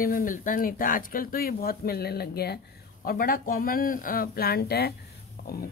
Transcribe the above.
में मिलता नहीं था, आजकल तो ये बहुत मिलने लग गया है और बड़ा कॉमन प्लांट है।